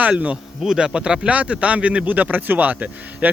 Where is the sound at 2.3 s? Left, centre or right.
Right.